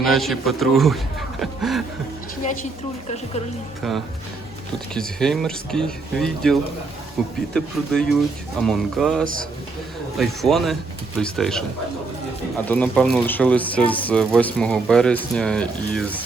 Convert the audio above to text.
Щенячий патруль. Щенячий труль, каже Кароліна. Так. Тут якийсь геймерський відділ, купіти продають, Among Us, айфони, PlayStation. А то, напевно, лишилося з 8 березня і з